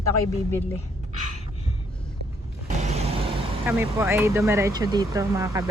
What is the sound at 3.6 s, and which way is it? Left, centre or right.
Speech, centre.